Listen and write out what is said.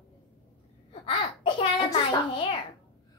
Ah, it had my hair.